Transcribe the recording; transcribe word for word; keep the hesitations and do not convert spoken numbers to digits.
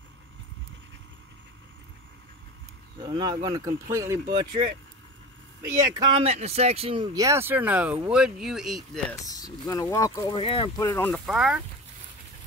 So I'm not gonna completely butcher it. But yeah, comment in the section, yes or no, would you eat this? I'm gonna walk over here and put it on the fire.